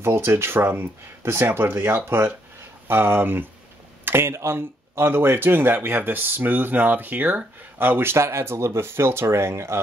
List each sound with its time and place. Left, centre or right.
0.0 s speech: right